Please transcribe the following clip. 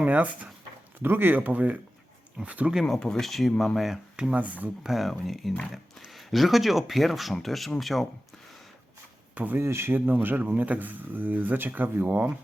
Natomiast w drugiej opowieści mamy klimat zupełnie inny. Jeżeli chodzi o pierwszą, to jeszcze bym chciał powiedzieć jedną rzecz, bo mnie tak zaciekawiło.